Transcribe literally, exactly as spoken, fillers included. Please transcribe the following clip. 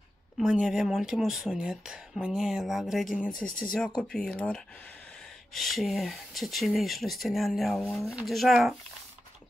Mâine avem ultimul sunet. Mâine la grădiniță este ziua copiilor și Cecilia și lui Stelian le-au deja.